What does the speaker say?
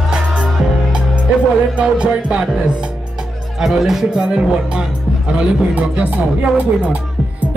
If all now join badness, and all shoot a little one man, and all going wrong just now. Here we going on.